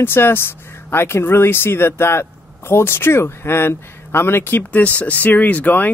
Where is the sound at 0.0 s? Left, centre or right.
Left.